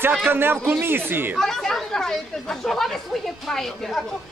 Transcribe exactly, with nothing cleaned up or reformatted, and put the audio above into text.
Двадцятка не в комісії. А чого ви своє пхаєте?